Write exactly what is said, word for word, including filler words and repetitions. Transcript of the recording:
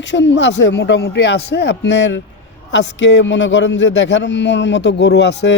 আছে, মোটামুটি আছে। আপনার আজকে মনে করেন যে দেখার মতো গরু আছে।